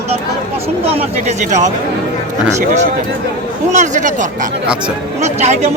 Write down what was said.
দর করে পছন্দ আমার যেটা যেটা হবে সেটা সেটা নেব। ওনার যেটা দরকার, ওনার চাহিদা।